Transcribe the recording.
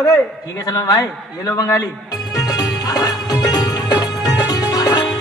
ठीक है सलमान भाई, ये लो बंगाली।